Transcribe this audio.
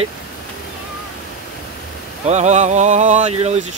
Hold on, hold on, hold on, hold on. You're gonna lose your